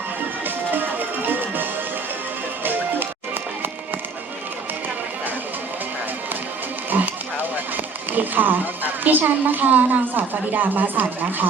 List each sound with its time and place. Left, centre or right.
0.4 s music: right
6.9 s a sound: right
8.1 s a woman's voice: right